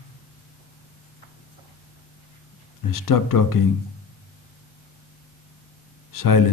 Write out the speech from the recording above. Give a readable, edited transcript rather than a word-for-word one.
I stop talking. Silence.